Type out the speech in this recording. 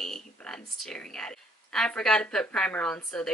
But I'm staring at it. I forgot to put primer on, so